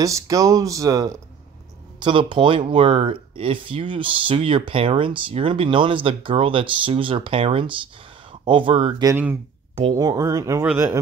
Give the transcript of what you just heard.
This goes to the point where if you sue your parents, you're going to be known as the girl that sues her parents over getting born, over